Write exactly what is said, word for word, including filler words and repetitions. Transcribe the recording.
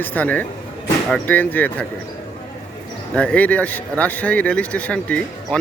স্থানে ট্রেন যেয়ে থাকে। এই রাজশাহী রেল স্টেশনটি।